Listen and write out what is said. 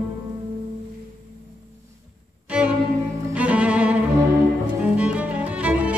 (no speech)